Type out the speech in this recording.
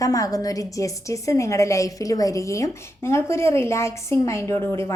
ഒരു ജസ്റ്റിസ് നിങ്ങളുടെ ലൈഫിൽ വരികയും നിങ്ങൾക്കൊരു റിലാക്സിങ് മൈൻഡോടുകൂടി.